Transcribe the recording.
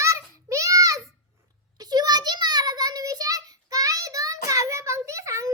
मी आज शिवाजी महाराजांविषयी काही दोन काव्यपंक्ती सांगणार.